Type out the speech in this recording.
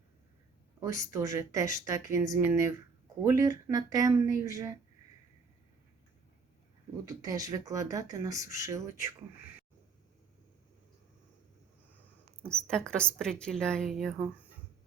Ось теж так він змінив колір на темний вже. Буду теж викладати на сушилочку. Ось так розподіляю його.